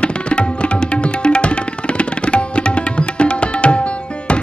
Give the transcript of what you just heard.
(no speech)